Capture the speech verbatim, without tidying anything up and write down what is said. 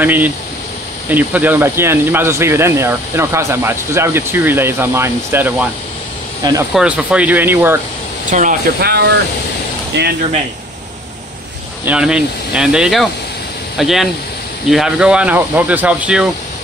I mean? And you put the other one back in, you might as well just leave it in there. They don't cost that much. Because I would get two relays online instead of one. And of course, before you do any work, turn off your power and your main. You know what I mean? And there you go. Again, you have a good one. I hope, hope this helps you.